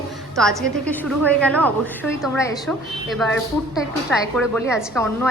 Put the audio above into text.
তো আজকে থেকে শুরু হয়ে গেল, অবশ্যই তোমরা এসো। এবার ফুডটা একটু ট্রাই করে বলি, আজকে অন্য।